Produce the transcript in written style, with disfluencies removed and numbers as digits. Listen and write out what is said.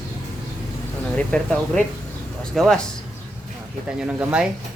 So nang repair ta og ref, gawas gawas. Kita nyo ng gamay.